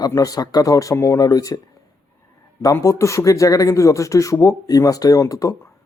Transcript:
আপনার সাক্ষাৎ হওয়ার সম্ভাবনা রয়েছে। দাম্পত্য সুখের জায়গাটা কিন্তু যথেষ্টই শুভ এই মাসটাই অন্তত।